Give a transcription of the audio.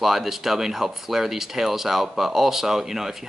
Slide this dubbing to help flare these tails out, but also, you know, if you